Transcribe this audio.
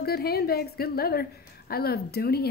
Good handbags, good leather. I love Dooney